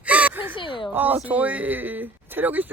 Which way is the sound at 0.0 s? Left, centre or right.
Right.